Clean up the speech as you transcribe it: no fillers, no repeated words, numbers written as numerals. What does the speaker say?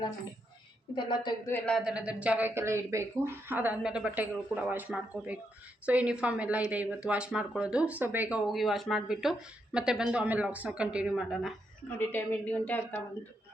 ನೋಡಿ, ಇದೆಲ್ಲ ತೆಗೆದು ಎಲ್ಲ ಅದರದರ ಜಾಗಕ್ಕೆಲ್ಲ ಇಡಬೇಕು. ಅದಾದಮೇಲೆ ಬಟ್ಟೆಗಳು ಕೂಡ ವಾಶ್ ಮಾಡ್ಕೋಬೇಕು. ಸೊ ಯೂನಿಫಾರ್ಮ್ ಎಲ್ಲ ಇದೆ ಇವತ್ತು ವಾಶ್ ಮಾಡ್ಕೊಳ್ಳೋದು. ಸೊ ಬೇಗ ಹೋಗಿ ವಾಶ್ ಮಾಡಿಬಿಟ್ಟು ಮತ್ತೆ ಬಂದು ಆಮೇಲೆ ವ್ಲಾಗ್ಸ್ನ ಕಂಟಿನ್ಯೂ ಮಾಡೋಣ. ನೋಡಿ, ಟೈಮ್ 8 ಗಂಟೆ ಆಗ್ತಾ ಬಂತು.